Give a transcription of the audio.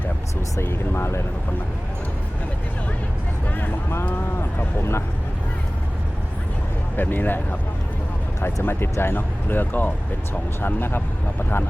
แบบสูสีกันมาเลยนะทุกคนนะ สวยงามมากๆครับผมนะ แบบนี้แหละครับ ใครจะไม่ติดใจเนาะเรือก็เป็นสองชั้นนะครับรับประทาน